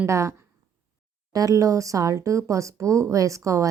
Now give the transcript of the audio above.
వాటర్లో సాల్ట్, పసుపు వేసుకోవాలి.